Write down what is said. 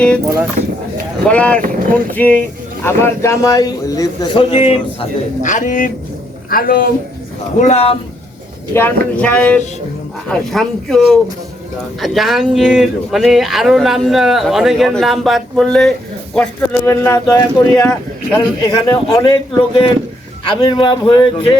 পলাশ মুন্সি, আমার জামাই সজীব, আরিফ আলম, গুলাম, চেয়ারম্যান সাহেব, শামচু, জাহাঙ্গীর, মানে আরো নাম না, অনেকের নাম বাদ পড়লে কষ্ট নেবেন না দয়া করিয়া, কারণ এখানে অনেক লোকের আবির্ভাব হয়েছে।